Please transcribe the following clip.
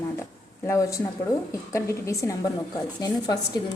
ఇలా వచ్చినప్పుడు ఇక్కడ డిటిడిసి నెంబర్ నొక్కాలి. నేను ఫస్ట్ ఇది.